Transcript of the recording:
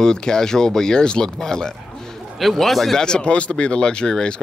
Smooth, casual, but yours looked violent. It wasn't. Like, that's supposed to be the luxury race car.